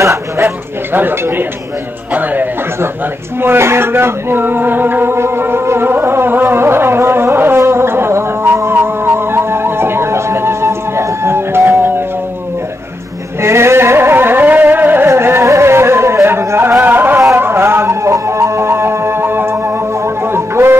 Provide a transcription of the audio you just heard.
Μωρέ, εβγαβώ.